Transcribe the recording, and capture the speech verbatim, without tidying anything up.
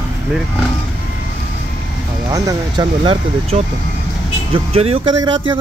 Miren. Allá andan echando el arte de choto. Yo, yo digo que de gratis.